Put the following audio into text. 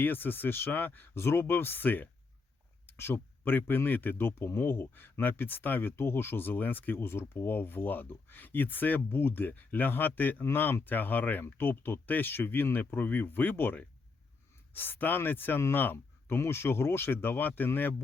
ЄС і США зробить все, щоб припинити допомогу на підставі того, що Зеленський узурпував владу. І це буде лягати нам тягарем. Тобто те, що він не провів вибори, станеться нам, тому що грошей давати не